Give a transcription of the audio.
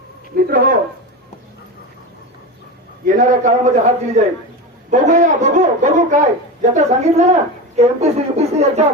मित्र हो, येणाऱ्या काळामध्ये हात दिली जाईल. बघूया, बघू बघू काय. ज्याचा सांगितलं ना, MPSC UPSC exam.